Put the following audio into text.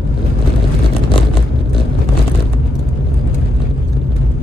(no speech)